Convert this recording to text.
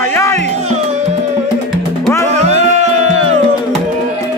Ai, ai!